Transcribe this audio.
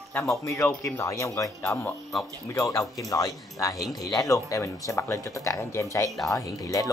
Là một micro kim loại nha mọi người. Đó, một micro đầu kim loại là hiển thị led luôn. Đây mình sẽ bật lên cho tất cả các anh chị em xem. Đó, hiển thị led luôn.